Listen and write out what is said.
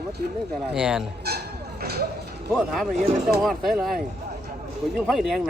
มาติดในตลาด แม่น โทษถามไปเห็นเจ้าฮอดไสเลย ผมอยู่ไฟแดง